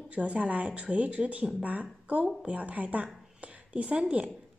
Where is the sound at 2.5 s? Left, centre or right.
Right.